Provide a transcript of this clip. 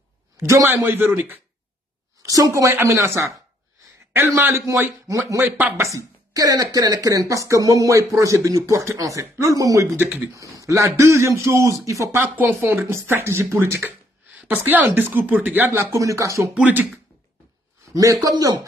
Diomaye mooy Véronique, Sonko mooy Amina Sarr, El Malick mooy Pape Bassi, keneen ak keneen ak keneen, parce que moom mooy projet bi ñu porté en fait. Loolu moom mooy bu njëkk bi. La deuxième chose, il faut pas confondre une stratégie politique, parce qu'il y a un discours politique, il y a de la communication politique, mais comme ñoom.